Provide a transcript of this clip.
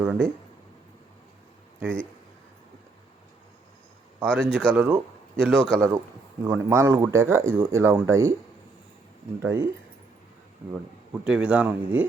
చూడండి, ఇది orange colour, yellow colour. ఇదిగోండి మాలలు కుట్టాక ఇది ఇలా ఉంటాయి. ఇదిగోండి కుట్టే విధానం ఇది.